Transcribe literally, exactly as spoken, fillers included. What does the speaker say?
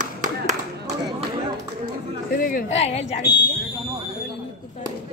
ಸರಿ.